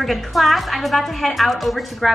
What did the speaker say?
Good class. I'm about to head out over to grab